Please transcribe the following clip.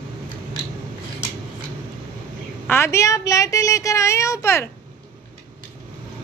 आदि आप लाइटें लेकर आए हैं ऊपर।